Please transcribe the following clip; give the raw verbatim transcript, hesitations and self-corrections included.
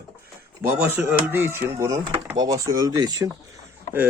Babası öldüğü için bunun babası öldüğü için.